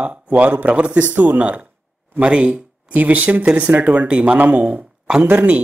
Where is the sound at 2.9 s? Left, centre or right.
Right.